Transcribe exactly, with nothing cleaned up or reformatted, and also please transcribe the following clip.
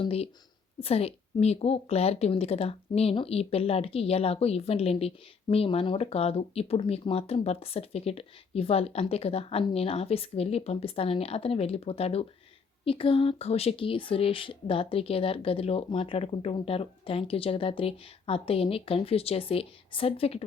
ఉంది. సరే, మీకు క్లారిటీ ఉంది కదా, నేను ఈ పిల్లాడికి ఎలాగో ఇవ్వనులేండి, మీ మనవడు కాదు, ఇప్పుడు మీకు మాత్రం బర్త్ సర్టిఫికేట్ ఇవ్వాలి అంతే కదా అని నేను ఆఫీస్కి వెళ్ళి పంపిస్తానని అతను వెళ్ళిపోతాడు. ఇక కౌశికి, సురేష్, దాత్రి కేదార్ గదిలో మాట్లాడుకుంటూ ఉంటారు. Thank you Jagadhatri, అత్తయ్యని కన్ఫ్యూజ్ చేసి సర్టిఫికెట్.